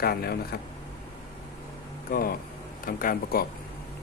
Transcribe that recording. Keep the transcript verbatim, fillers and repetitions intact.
การแล้วนะครับ ก็ทำการประกอบ